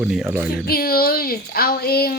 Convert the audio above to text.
นี่อร่อยเลยนะ กินเลยเอาเอง